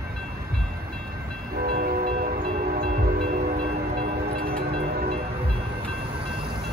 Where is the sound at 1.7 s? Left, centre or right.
Right.